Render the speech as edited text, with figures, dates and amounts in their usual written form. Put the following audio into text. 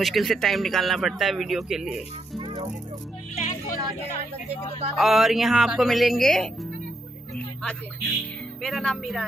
मुश्किल से टाइम निकालना पड़ता है वीडियो के लिए। और यहाँ आपको मिलेंगे। हाँ जी, मेरा नाम मीरा।